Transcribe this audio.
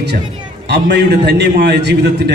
അമ്മയുടെ ധന്യമായ ജീവിതത്തിന്റെ.